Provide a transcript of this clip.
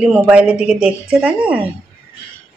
মোবাইলের দিকে দেখছে, তাই না?